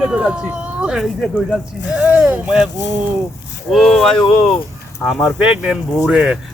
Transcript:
দৌড়াচ্ছি, এই যে দৌড়াচ্ছি। ও মায়া গো, ও আয় ও, আমার প্রেগনেন্ট বউরে।